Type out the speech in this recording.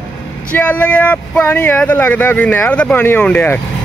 چل گیا پانی، ایہہ تاں لگدا کوئی نہر دا پانی آؤن ڈیا۔